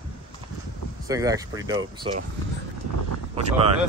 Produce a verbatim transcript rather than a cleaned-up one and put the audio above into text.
This thing's actually pretty dope. So, what'd you buy?